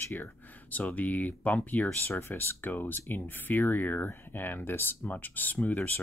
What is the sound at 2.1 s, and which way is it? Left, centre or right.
Speech, left.